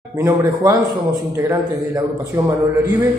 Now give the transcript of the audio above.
Mi nombre es Juan, somos integrantes de la agrupación Manuel Oribe.